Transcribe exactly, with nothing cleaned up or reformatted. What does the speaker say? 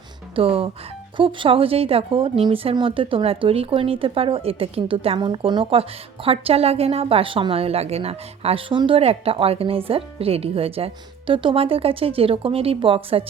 তো খুব সহজেই দেখো নিমিষের মধ্যে তোমরা তৈরি করে নিতে পারো। এতে কিন্তু তেমন কোনো খরচা লাগে না বা সময়ও লাগে না, আর সুন্দর একটা অর্গানাইজার রেডি হয়ে যায়। তো তোমাদের কাছে যেরকমেরই বক্স আছে।